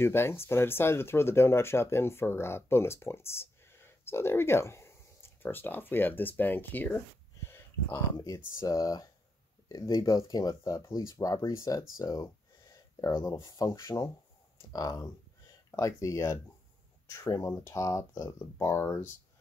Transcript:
Two banks, but I decided to throw the Doughnut Shop in for bonus points. So there we go. First off, we have this bank here. They both came with police robbery sets, so they're a little functional. I like the trim on the top, the bars.